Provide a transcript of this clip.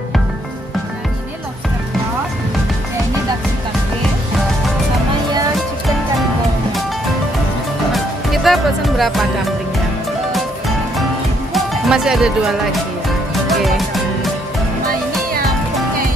Yang ini lobster roll, yang ini duck shiitake, sama yang chicken curry. Kita pesan berapa dumplingnya? Masih ada dua lagi ya. Oke. Nah, ini yang.